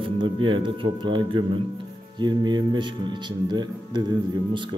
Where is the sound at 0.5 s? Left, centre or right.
Right.